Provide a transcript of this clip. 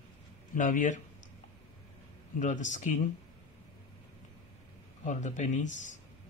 Now here draw the skin for the penis.